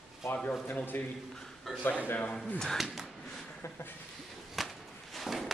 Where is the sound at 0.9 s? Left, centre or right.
Left.